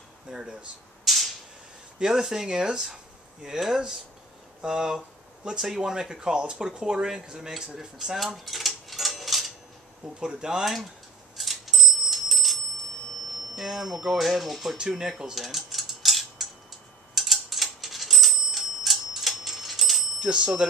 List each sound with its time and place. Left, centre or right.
0.3 s speech: centre
1.0 s a sound: centre
2.0 s speech: centre
2.5 s speech: right
8.5 s a sound: centre
10.2 s speech: centre
11.3 s clock: centre
13.6 s speech: centre
14.8 s speech: centre
15.3 s cutlery: centre
17.1 s clock: centre
20.2 s speech: right